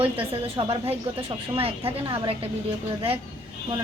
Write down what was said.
বলতেছে যে সবার ভাগ্য তো সবসময় এক থাকে না, আবার একটা ভিডিও করে দেখ মনে।